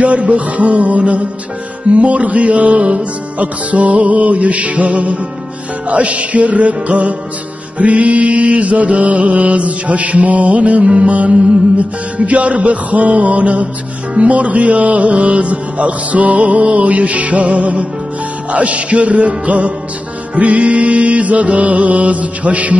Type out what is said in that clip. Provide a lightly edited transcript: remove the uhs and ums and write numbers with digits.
گر بخواند مرغی از اقصای شب، اشک رقت ریزد از چشمان من. گر بخواند مرغی از اقصای شب، اشک رقت ریزد از چشمان.